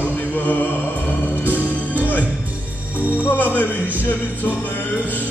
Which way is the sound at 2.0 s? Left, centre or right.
Left.